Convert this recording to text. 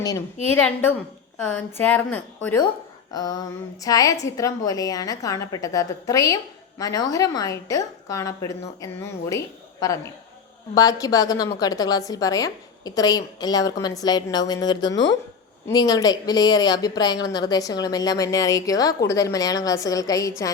ഈ രണ്ടും ചേർന്ന് ഒരു ഛായാചിത്രം പോലെയാണ് കാണപ്പെട്ടത്. അതത്രയും മനോഹരമായിട്ട് കാണപ്പെടുന്നു എന്നും കൂടി പറഞ്ഞു. ബാക്കി ഭാഗം നമുക്ക് അടുത്ത ക്ലാസ്സിൽ പറയാം. ഇത്രയും എല്ലാവർക്കും മനസ്സിലായിട്ടുണ്ടാവുമെന്ന് കരുതുന്നു. നിങ്ങളുടെ വിലയേറിയ അഭിപ്രായങ്ങളും നിർദ്ദേശങ്ങളും എല്ലാം എന്നെ അറിയിക്കുക. കൂടുതൽ മലയാളം ക്ലാസ്സുകൾക്കായി ഈ ചാനൽ.